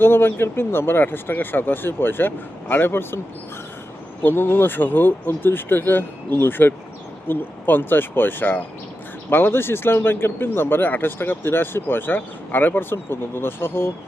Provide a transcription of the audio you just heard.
কোনো ব্যাংকের pin number 28 টাকা 87 পয়সা, 2.5% প্রণোদনা সহ 29 টাকা 59 50 পয়সা। বাংলাদেশ ইসলামী ব্যাংকের পিন নাম্বারে 28 টাকা 83 পয়সা, 2.5% প্রণোদনা সহ।